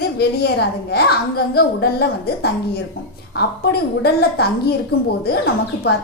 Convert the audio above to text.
வெளியேறாதுங்க, அங்கங்கே உடலில் வந்து தங்கி இருக்கும். அப்படி உடலில் தங்கி இருக்கும்போது நமக்கு.